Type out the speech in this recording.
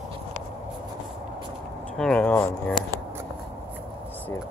Turn it on here. See if